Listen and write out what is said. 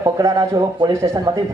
પકડાના છો એવો પોલીસ સ્ટેશનમાંથી.